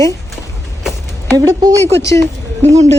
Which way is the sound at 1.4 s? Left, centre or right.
Centre.